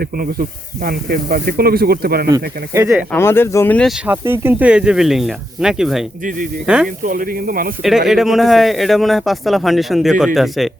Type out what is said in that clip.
যে কোনো কিছু ধান ক্ষেত বা যে কোনো কিছু করতে পারেন আপনি এখানে। এই যে আমাদের জমিনের সাথেই কিন্তু এই যে বিল্ডিংটা, নাকি ভাই? জি জি জি, হ্যাঁ? কিন্তু অলরেডি কিন্তু মানুষ এটা মনে হয় পাঁচতলা ফাউন্ডেশন দিয়ে করতে আছে।